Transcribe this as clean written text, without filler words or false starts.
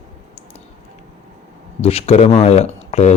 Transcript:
ദുഷ്കരമായ.